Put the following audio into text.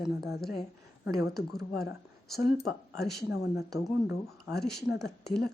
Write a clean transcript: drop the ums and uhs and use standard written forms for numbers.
ಅನ್ನೋದಾದರೆ ನೋಡಿ, ಅವತ್ತು ಗುರುವಾರ ಸ್ವಲ್ಪ ಅರಿಶಿನವನ್ನು ತಗೊಂಡು ಅರಿಶಿನದ ತಿಲಕ.